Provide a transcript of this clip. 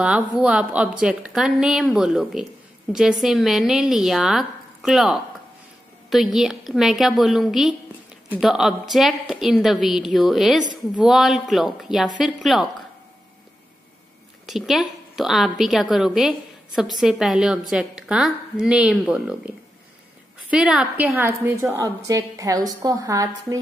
वो आप ऑब्जेक्ट का नेम बोलोगे। जैसे मैंने लिया क्लॉक, तो ये मैं क्या बोलूंगी, the object in the video is wall clock या फिर क्लॉक। ठीक है, तो आप भी क्या करोगे, सबसे पहले ऑब्जेक्ट का नेम बोलोगे। फिर आपके हाथ में जो ऑब्जेक्ट है उसको हाथ में।